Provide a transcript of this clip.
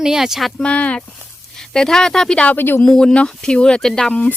นี่ชัดมาก แต่ถ้าพี่ดาวไปอยู่มูลเนาะผิวจะดำ